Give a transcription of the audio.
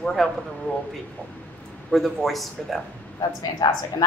We're helping the rural people. We're the voice for them. That's fantastic. And